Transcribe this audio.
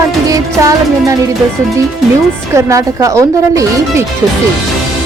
ಚಾಲನೆಯನ್ನ ನೀಡಿದ ಸುದ್ದಿ ನ್ಯೂಸ್ ಕರ್ನಾಟಕ ಒಂದರಲ್ಲಿ ವೀಕ್ಷಿಸಿ.